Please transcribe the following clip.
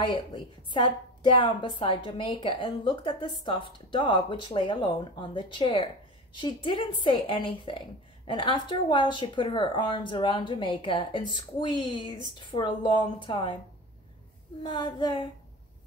Quietly sat down beside Jamaica and looked at the stuffed dog, which lay alone on the chair. She didn't say anything, and after a while she put her arms around Jamaica and squeezed for a long time. "Mother."